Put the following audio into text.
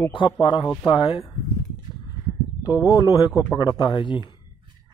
सूखा पारा होता है तो वो लोहे को पकड़ता है जी।